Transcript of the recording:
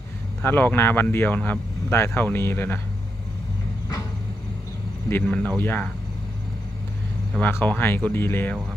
ถ้าลอกนาวันเดียวนะครับ ได้เท่านี้เลยนะ ดินมันเอายาก แต่ว่าเขาให้ก็ดีแล้วครับ